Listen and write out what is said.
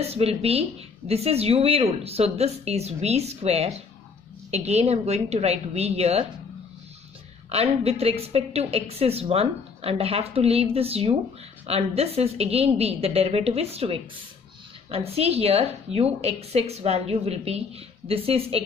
This will be, this is uv rule. So this is v square. Again I am going to write v here, and with respect to x is 1, and I have to leave this u, and this is again v, the derivative is 2x. And see here, uxx value will be, this is